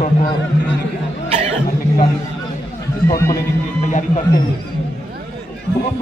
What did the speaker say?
अन्य खिलाड़ी शॉट को लेने की तैयारी करते हुए।